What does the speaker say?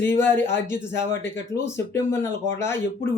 శ్రీవారి ఆర్జిత సేవా టికెట్లు సెప్టెంబర్ నెల కోట ఎప్పుడు?